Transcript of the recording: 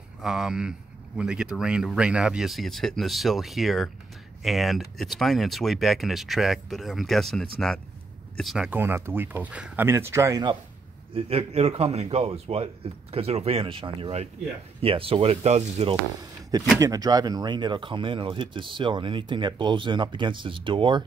When they get the rain obviously it's hitting the sill here, and it's finding its way back in this track, but I'm guessing it's not going out the weep holes. I mean, it's drying up. It'll come and it goes, what? Because it'll vanish on you, right? Yeah. Yeah, so what it does is it'll, if you get in a driving rain, it'll come in, it'll hit the sill, and anything that blows in up against this door,